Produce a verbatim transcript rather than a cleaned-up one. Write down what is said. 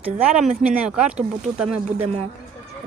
Зараз ми змінимо карту, бо тут ми будемо.